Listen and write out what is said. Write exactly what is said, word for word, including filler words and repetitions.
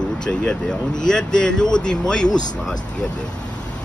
Vuče, jede, a on jede, ljudi moji, u slast jede.